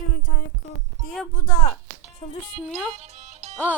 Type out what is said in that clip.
İnternet yok diye bu da çalışmıyor. Aa.